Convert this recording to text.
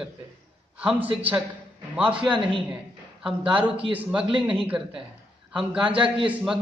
करते। हम शिक्षक माफिया नहीं हैं, हम दारू की स्मगलिंग नहीं करते हैं, हम गांजा की स्मगलिंग।